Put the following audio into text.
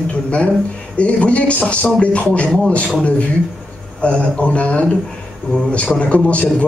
Tout de même. Et vous voyez que ça ressemble étrangement à ce qu'on a vu en Inde, ou à ce qu'on a commencé de voir.